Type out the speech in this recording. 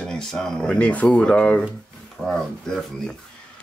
Ain't sounding right. We need food, dog. Probably, definitely.